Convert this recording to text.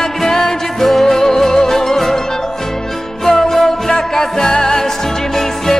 Grande dor. Com outra casaste, de mim.